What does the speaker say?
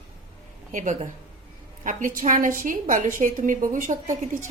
हे बघा, आपली छान अशी बालुशाही तुम्ही बघू शकता किती.